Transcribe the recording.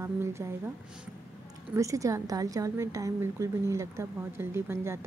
मिल जाएगा। वैसे दाल चावल में टाइम बिल्कुल भी नहीं लगता, बहुत जल्दी बन जाता।